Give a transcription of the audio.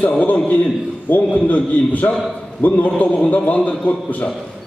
Одан кийин 10 күндөн кийин бышат. Бунун ортолугунда вандеркот бышат.